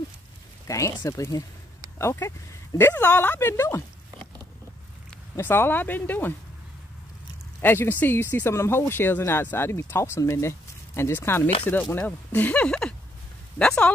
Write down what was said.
Got ants up in here. Okay. This is all I've been doing. That's all I've been doing. As you can see, you see some of them whole shells in the outside. You be tossing them in there and just kind of mix it up whenever. That's all.